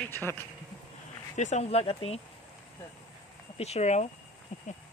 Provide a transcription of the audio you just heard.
Charot. Sis ang vlog, ate. Ate Cheryl.